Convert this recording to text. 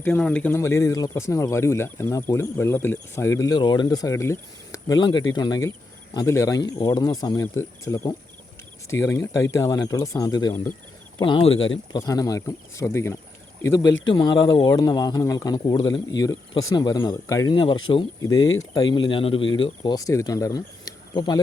ചെയ്യുന്ന വണ്ടിക്കൊന്നും വലിയ രീതിയിലുള്ള പ്രശ്നങ്ങൾ വരില്ല. എന്നാൽ പോലും വെള്ളത്തിൽ സൈഡിൽ, റോഡിന്റെ സൈഡിൽ വെള്ളം കെട്ടിയിട്ടുണ്ടെങ്കിൽ അതിലിറങ്ങി ഓടുന്ന സമയത്ത് ചിലപ്പം സ്റ്റിയറിങ് ടൈറ്റ് ആവാനായിട്ടുള്ള സാധ്യതയുണ്ട്. അപ്പോൾ ആ ഒരു കാര്യം പ്രധാനമായിട്ടും ശ്രദ്ധിക്കണം. ഇത് ബെൽറ്റ് മാറാതെ ഓടുന്ന വാഹനങ്ങൾക്കാണ് കൂടുതലും ഈ ഒരു പ്രശ്നം വരുന്നത്. കഴിഞ്ഞ വർഷവും ഇതേ ടൈമിൽ ഞാനൊരു വീഡിയോ പോസ്റ്റ് ചെയ്തിട്ടുണ്ടായിരുന്നു. അപ്പോൾ പല